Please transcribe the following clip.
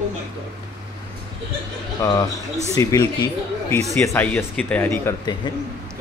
Civil की, PCS IAS की तैयारी करते हैं।